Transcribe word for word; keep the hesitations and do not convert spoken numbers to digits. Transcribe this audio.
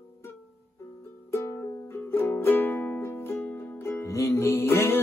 And in the end.